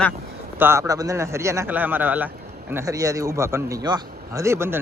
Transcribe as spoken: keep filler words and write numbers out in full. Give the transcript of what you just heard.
તો આપણા બંધનને હરિયા નાખેલા મારા વાલા, અને હરિયાથી ઊભા કન્ટિન્યુ હજી બંધન.